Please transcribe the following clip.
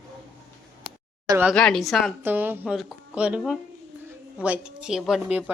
કરવા ગાડી સાત તો હરખું કરવા. વચ્ચે પણ બે.